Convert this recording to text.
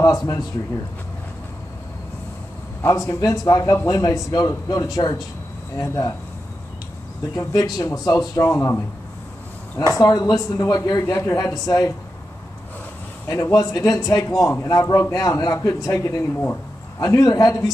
Jailhouse ministry here. I was convinced by a couple inmates to go to church, and the conviction was so strong on me. And I started listening to what Gary Decker had to say, and it didn't take long, and I broke down, and I couldn't take it anymore. I knew there had to be